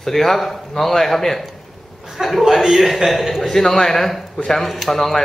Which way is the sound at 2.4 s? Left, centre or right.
Centre.